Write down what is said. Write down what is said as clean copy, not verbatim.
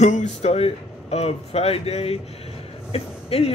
Start of Friday. If any